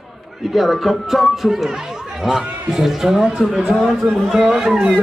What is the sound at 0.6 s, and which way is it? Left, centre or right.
Speech, centre.